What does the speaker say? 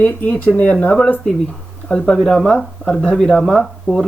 ಈ ಚಿಹ್ನೆಯನ್ನು ಬಳಸ್ತೀವಿ. ಅಲ್ಪವಿರಾಮ, ಅರ್ಧ ವಿರಾಮ, ಪೂರ್ಣ.